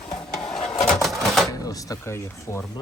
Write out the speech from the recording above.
Ось така є форма.